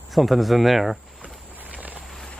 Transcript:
Something's in there.